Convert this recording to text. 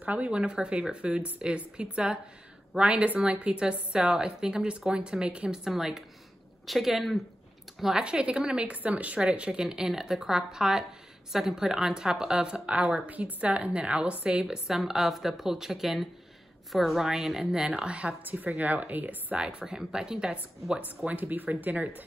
Probably one of her favorite foods is pizza. Ryan doesn't like pizza, so I think I'm just going to make him some like chicken. Well, actually, I think I'm gonna make some shredded chicken in the crock pot so I can put it on top of our pizza, and then I will save some of the pulled chicken for Ryan, and then I'll have to figure out a side for him. But I think that's what's going to be for dinner.